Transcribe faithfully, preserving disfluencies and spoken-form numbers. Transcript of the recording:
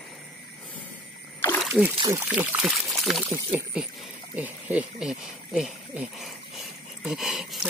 Eh, eh, eh, eh, eh, eh, eh, eh, eh, eh, eh.